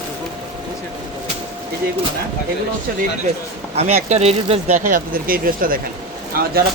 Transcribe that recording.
এই যে এগুলো না, এগুলো হচ্ছে রেডি ড্রেস। আমি একটা রেডি ড্রেস দেখাই আপনাদেরকে। এই ড্রেসটা দেখেন, যারা।